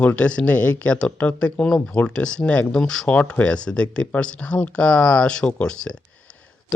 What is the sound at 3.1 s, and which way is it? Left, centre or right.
Speech, centre.